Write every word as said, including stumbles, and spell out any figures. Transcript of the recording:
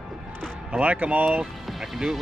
I like them all. I can do it.